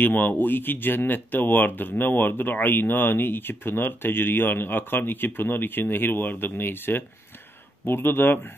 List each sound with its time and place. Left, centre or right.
0.0 s speech: left